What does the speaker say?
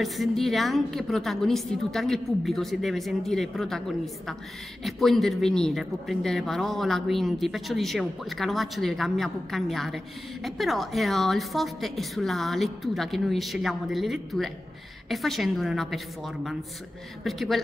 Sentire anche protagonisti tutti, anche il pubblico si deve sentire protagonista e può intervenire, può prendere parola, quindi perciò dicevo il canovaccio deve cambiare, può cambiare. E però il forte è sulla lettura, che noi scegliamo delle letture e facendone una performance, perché